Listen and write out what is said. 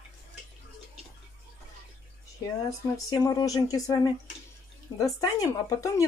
Сейчас мы все мороженки с вами достанем, а потом не